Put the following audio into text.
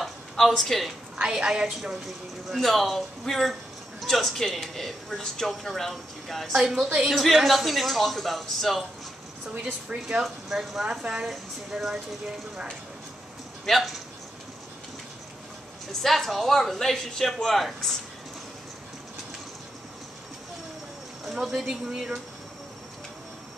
I was kidding. I actually don't think you were. No, we were just kidding. We're just joking around with you guys. I'm not Because we have nothing to talk about, so. So we just freak out and then laugh at it and say that I take anger management. Yep. Because that's how our relationship works. I'm not dating leader.